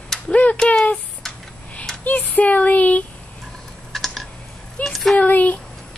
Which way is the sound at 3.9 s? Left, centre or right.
Centre.